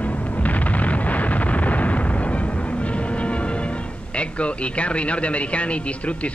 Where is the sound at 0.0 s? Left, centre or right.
Left.